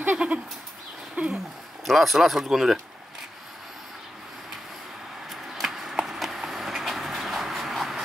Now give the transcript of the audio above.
Lasă, lasă-l ducă unde vrea.